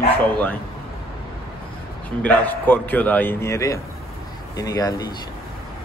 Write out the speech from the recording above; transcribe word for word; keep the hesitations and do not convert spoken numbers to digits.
Showline. Şimdi biraz korkuyor, daha yeni yeri ya. Yeni geldiği için.